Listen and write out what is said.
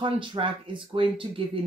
Contract is going to give in.